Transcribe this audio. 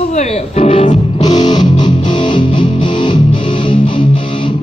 Over.